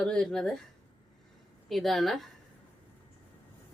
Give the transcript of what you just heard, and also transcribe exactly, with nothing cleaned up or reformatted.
വരുന്നത് ഇതാണ്.